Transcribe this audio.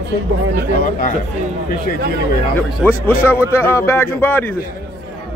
All right. Appreciate you anyway. What's up with the bags and bodies?